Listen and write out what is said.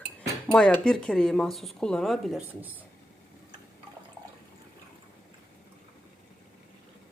Maya bir kereye mahsus kullanabilirsiniz.